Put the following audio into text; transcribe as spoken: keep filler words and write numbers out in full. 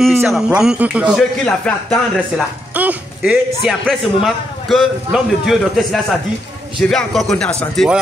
Péché à la croix, ce qui l'a fait attendre cela. Et c'est après ce moment que l'homme de Dieu, docteur Silas, a dit, je vais encore continuer à chanter. Voilà.